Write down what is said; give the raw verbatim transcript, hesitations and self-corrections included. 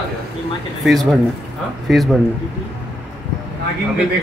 Fees भरना, fees भरना।